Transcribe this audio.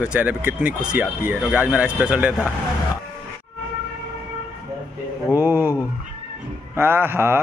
तो चेहरे पे कितनी खुशी आती है, क्योंकि आज मेरा स्पेशल डे था। ओह आहा।